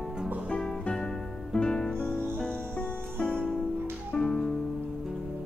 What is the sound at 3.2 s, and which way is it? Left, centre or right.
Music, centre.